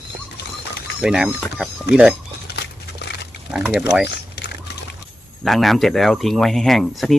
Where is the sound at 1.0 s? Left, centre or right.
Centre.